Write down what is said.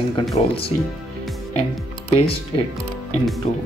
Ctrl C and paste it into